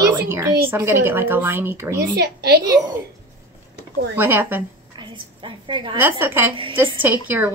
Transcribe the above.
In here. So I'm going to get like a limey green. I didn't. What happened? I forgot. That's okay. Just take your